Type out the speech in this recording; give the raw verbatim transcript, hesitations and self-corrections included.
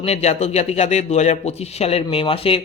জাতক জাতিকাদের দু হাজার পঁচিশ সালের মে মাসে।